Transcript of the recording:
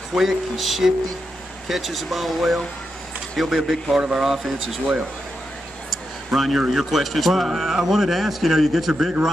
Quick, he's shifty, catches the ball well. He'll be a big part of our offense as well. Ryan, your questions? Well, I wanted to ask, you know, you get your big